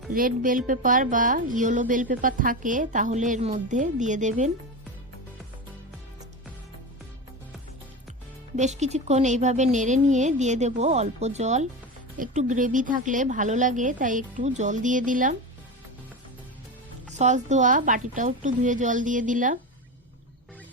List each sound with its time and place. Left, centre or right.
0.1 s a woman's voice: right
8.5 s a woman's voice: right
17.2 s a woman's voice: right